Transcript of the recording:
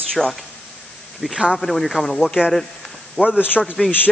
Truck. You can be confident when you're coming to look at it. Whether this truck is being shipped.